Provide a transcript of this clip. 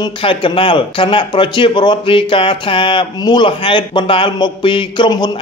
ខេត្តកណ្ដាល ខណៈប្រជាពលរដ្ឋរាយការណ៍ថាមូលហេតុបណ្ដាលមកពីក្រុមហ៊ុន។